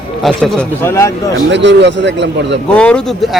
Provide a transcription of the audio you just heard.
আচ্ছা আচ্ছা। এমনি গরু আছে দেখলাম পর্যাপ্ত। গরু তো।